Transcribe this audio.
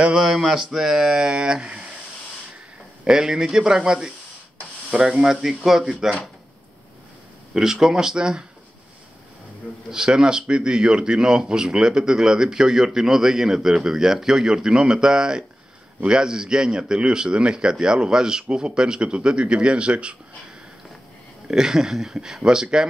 Εδώ είμαστε. Ελληνική πραγματικότητα. Βρισκόμαστε σε ένα σπίτι γιορτινό, όπως βλέπετε, δηλαδή πιο γιορτινό δεν γίνεται, ρε παιδιά. Πιο γιορτινό μετά βγάζεις γένια, τελείωσε, δεν έχει κάτι άλλο. Βάζεις σκούφο, παίρνεις και το τέτοιο και βγαίνεις έξω. Βασικά.